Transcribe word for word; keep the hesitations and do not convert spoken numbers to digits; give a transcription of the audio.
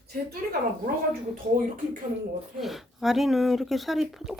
제 뚜리가 막 물어가지고 더 이렇게 이렇게 하는 것 같아. 아리는 이렇게 살이 포독.